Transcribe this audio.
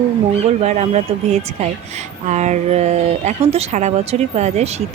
মঙ্গলবার, আমরা তো ভেজ খাই। আর এখন তো সারা বছরই পাওয়া যায়, শীত।